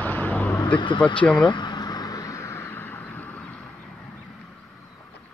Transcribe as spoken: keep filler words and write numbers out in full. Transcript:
দেখতে পাচ্ছি আমরা।